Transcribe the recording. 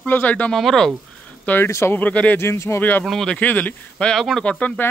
Plus item ଆମର। ଆଉ ତ ଏଇଠି ସବୁ ପ୍ରକାର ଜିନ୍ସ ମୁଁ ବି ଆପଣଙ୍କୁ ଦେଖେଇଦେଲି। ଭାଇ, ଆଉ କ'ଣ କଟନ୍ ପ୍ୟାଣ୍ଟ?